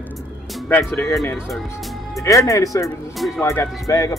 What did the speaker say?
Back to the AirNanny service. The AirNanny service is the reason why I got this bag up.